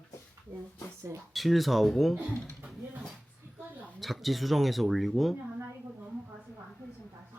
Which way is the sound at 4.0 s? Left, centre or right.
Centre.